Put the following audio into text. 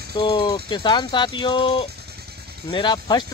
तो किसान साथियों, मेरा फर्स्ट